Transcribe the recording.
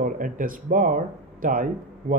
Address bar, type